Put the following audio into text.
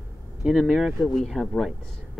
In America, we have rights.